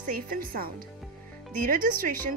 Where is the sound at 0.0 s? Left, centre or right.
Right.